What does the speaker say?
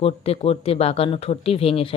করতে করতে বাঁকানো ঠোঁটটি ভেঙে ফেলে।